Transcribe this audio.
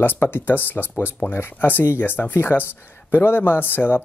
Las patitas las puedes poner así, ya están fijas, pero además se adapta.